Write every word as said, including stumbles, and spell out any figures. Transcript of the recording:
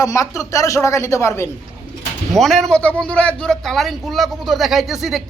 মাত্র তেরোশো টাকা নিতে পারবেন। মনের মতো বন্ধুরা, এক জোড়া কালারিং কুল্লা কবুতর দেখাইতেছি, দেখতে।